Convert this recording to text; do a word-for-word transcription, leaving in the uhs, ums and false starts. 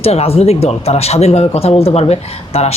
রাজনৈতিক দল তারা স্বাধীনভাবে কথা বলতে পারবে, তারা।